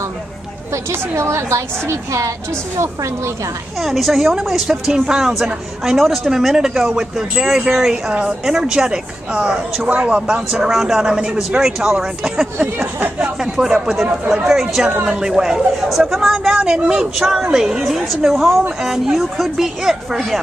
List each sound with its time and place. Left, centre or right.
1.1 s a woman's voice: right
3.8 s speech: centre
8.1 s a woman's voice: right; by 12.4 s centre
12.7 s speech: right
13.4 s speech: centre
16.6 s speech: centre